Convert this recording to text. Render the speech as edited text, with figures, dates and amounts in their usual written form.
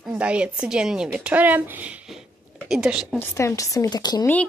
Daję codziennie wieczorem. I dostałem czasami taki mix.